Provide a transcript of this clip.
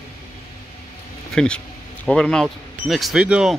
Finish. Over and out. Next video.